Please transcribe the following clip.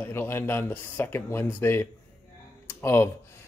It'll end on the second Wednesday of